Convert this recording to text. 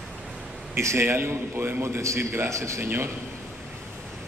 Y si hay algo que podemos decir gracias, Señor,